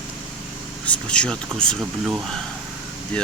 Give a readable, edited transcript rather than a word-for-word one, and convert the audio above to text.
Спочатку зроблю.